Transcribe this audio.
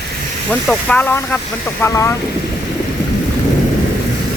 ฝนตกฟ้าร้องนะครับฝนตกฟ้าร้อง